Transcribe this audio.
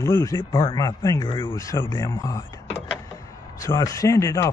Loose, it burnt my finger. It was so damn hot. So I sanded off.